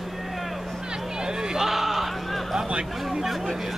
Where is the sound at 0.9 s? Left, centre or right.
Right.